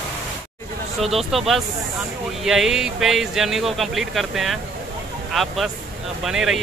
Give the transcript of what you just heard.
सो दोस्तों बस यही पे इस जर्नी को कंप्लीट करते हैं। आप बस बने रहिए।